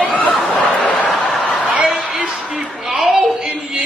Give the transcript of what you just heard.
Weil ich die brauch in